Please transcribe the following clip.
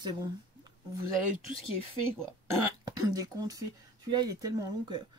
C'est bon. Vous avez tout ce qui est fait, quoi. Des contes faits. Celui-là, il est tellement long que.